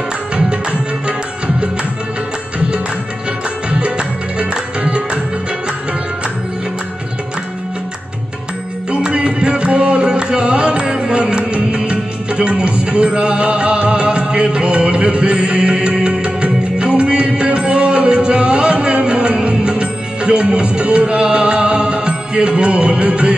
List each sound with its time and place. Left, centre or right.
0.5 s music: right
4.4 s music: right
9.0 s music: right